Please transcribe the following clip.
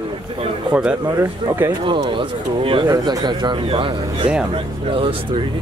Corvette motor? Okay. Whoa, that's cool. I heard that guy driving by us. Damn. LS3.